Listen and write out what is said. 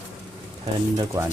喷的管。